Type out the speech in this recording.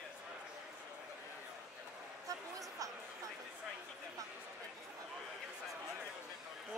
他不会是反。